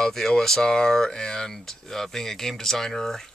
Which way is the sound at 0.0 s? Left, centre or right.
Centre.